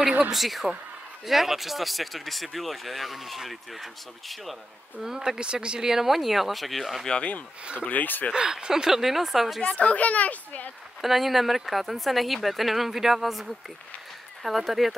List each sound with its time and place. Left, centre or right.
0.3 s speech: centre
5.0 s speech: centre
7.1 s speech: left
7.8 s speech: left
8.3 s speech: right; by 9.7 s centre
9.7 s a child's voice: left
11.0 s speech: centre